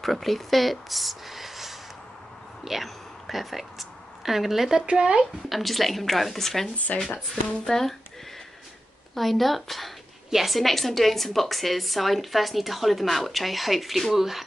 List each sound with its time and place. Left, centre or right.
0.0 s speech: centre
4.8 s speech: right
5.5 s a woman's voice: centre
6.9 s speech: left
7.6 s speech: centre
9.1 s a woman's voice: centre